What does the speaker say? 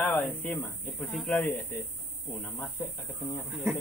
Estaba encima. Y pues sí, claro, una maceta que tenía así.